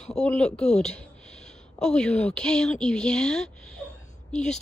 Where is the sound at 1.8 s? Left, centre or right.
Centre.